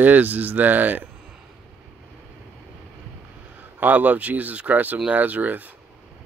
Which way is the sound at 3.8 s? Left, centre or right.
Centre.